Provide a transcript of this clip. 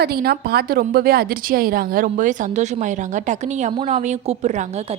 பார்த்தீங்கன்னா பார்த்து ரொம்பவே அதிர்ச்சி ஆயிடுறாங்க, ரொம்பவே சந்தோஷமாயிடுறாங்க. டக்குன்னு யமுனாவையும் கூப்பிடுறாங்க.